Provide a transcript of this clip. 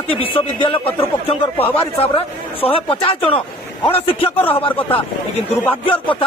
କି ବିଶ୍ୱବିଦ୍ୟାଳୟ କର୍ତ୍ତୃପକ୍ଷଙ୍କର କହବାର ହିସାବରେ 150 ଜଣ ଅଣଶିକ୍ଷକ ରହବାର କଥା, ଲେକିନ୍ ଦୁର୍ଭାଗ୍ୟର କଥା।